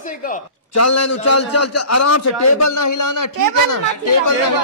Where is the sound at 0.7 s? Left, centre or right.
Left.